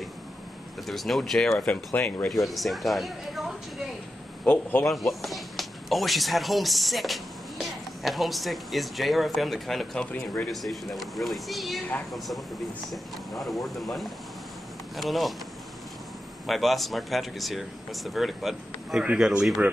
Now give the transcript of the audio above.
That there's no JRFM playing right here at the same time. Here at all today. Oh, hold on. What? Oh, she's at home sick. Yes. At home sick. Is JRFM the kind of company and radio station that would really hack on someone for being sick and not award them money? I don't know. My boss, Mark Patrick, is here. What's the verdict, bud? I think we got to leave her.